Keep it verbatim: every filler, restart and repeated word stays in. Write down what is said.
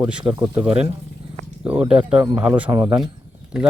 পরিষ্কার করতে পারেন। তো ওটা একটা ভালো সমাধান।